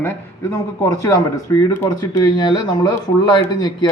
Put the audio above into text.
ഇത് നമുക്ക് കുറച്ചിടാൻ പറ്റും. സ്പീഡ് കുറച്ചിട്ട് കഴിഞ്ഞാൽ നമ്മൾ ഫുള്ളായിട്ട് ഞെക്കിയാൽ.